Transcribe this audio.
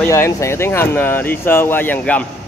Bây giờ em sẽ tiến hành đi sơ qua dàn gầm.